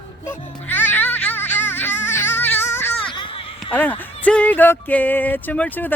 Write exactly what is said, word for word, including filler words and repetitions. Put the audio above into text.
아랑아, 즐겁게 춤을 추다.